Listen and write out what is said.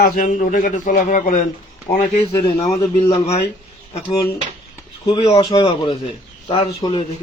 আছেন, রোডে ঘাটে চলাফেরা করেন, অনেকেই চেনেন। আমাদের বিল্লাল ভাই এখন খুবই অসহায় হয়ে পড়েছে। তার শরীরে দেখি।